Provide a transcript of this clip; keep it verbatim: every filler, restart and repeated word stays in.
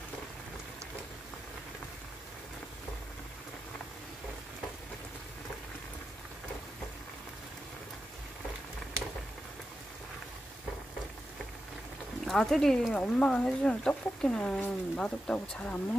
아들이 엄마가 해주는 떡볶이는 맛없다고 잘 안 먹.